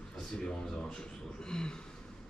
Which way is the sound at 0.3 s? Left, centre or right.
Centre.